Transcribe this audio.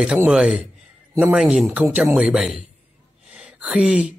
Tháng 10 năm 2017, khi